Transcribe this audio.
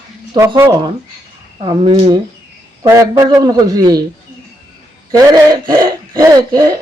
তখন আমি কয়েকবার যখন কইছি, কে রে, কে কে কে?